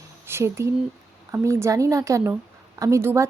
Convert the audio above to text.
সেদিন আমি জানি না কেন আমি দুবার।